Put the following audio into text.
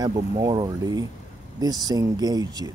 Have morally disengaged.